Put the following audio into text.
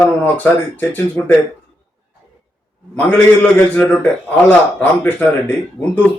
మనం ఒకసారి చర్చించుకుంటే మంగళగిరిలో గెలిచినటువంటి ఆళ్ల రామకృష్ణారెడ్డి, గుంటూరు